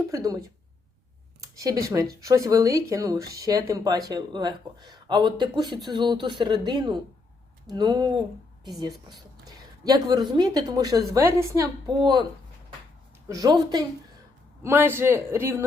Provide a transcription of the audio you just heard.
Придумати. Ще більш-менш. Щось велике, ну, ще тим паче легко. А от таку цю золоту середину, ну, піздець просто. Як ви розумієте, тому що з вересня по жовтень майже рівно.